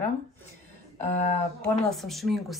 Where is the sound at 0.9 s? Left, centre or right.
Left.